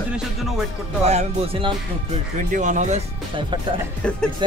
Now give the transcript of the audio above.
জিনিসের জন্য ওয়েট করতে হয়। আমি বলছিলাম 21 হবে সাইফারটা।